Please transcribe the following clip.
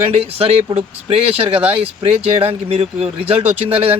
అండి సరే, ఇప్పుడు స్ప్రే చేశారు కదా, ఈ స్ప్రే చేయడానికి మీరు రిజల్ట్ వచ్చిందా లేదంటే?